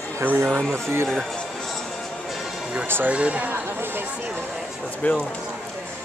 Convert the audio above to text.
Here we are in the theater. You excited? That's Bill.